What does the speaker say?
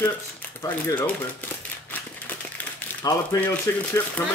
Chips, if I can get it open. Jalapeno chicken chip coming.